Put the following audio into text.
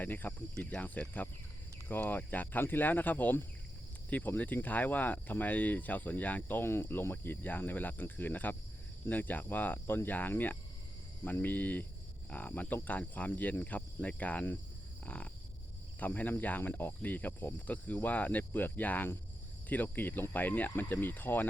นี่ครับเพิ่งกรีดยางเสร็จครับ ก็จากครั้งที่แล้วนะครับผม ที่ผมได้ทิ้งท้ายว่าทำไมชาวสวนยางต้องลงมากรีดยางในเวลากลางคืนนะครับ เนื่องจากว่าต้นยางเนี่ย มันต้องการความเย็นครับในการ ทำให้น้ำยางมันออกดีครับผมก็คือว่าในเปลือกยางที่เรากรีดลงไปเนี่ยมันจะมีท่อ